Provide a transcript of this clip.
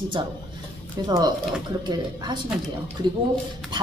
진짜로. 그래서 그렇게 하시면 돼요. 그리고.